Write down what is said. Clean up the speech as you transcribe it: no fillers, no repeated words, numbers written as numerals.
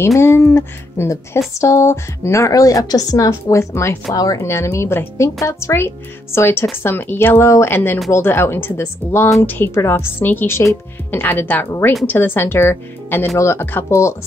Stamen and the pistil. Not really up to snuff with my flower anatomy, but I think that's right. So I took some yellow and then rolled it out into this long tapered off snaky shape and added that right into the center, and then rolled out a couple